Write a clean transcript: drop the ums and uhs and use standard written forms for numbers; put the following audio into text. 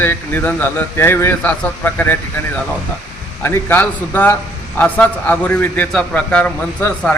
एक निधन झालं, त्यावेळेस असाच प्रकार या ठिकाणी झाला होता आणि कालसुद्धा असाच अघोरी विद्येचा प्रकार मंचर.